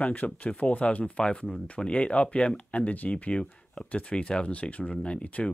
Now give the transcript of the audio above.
Cranks up to 4,528 RPM and the GPU up to 3,692.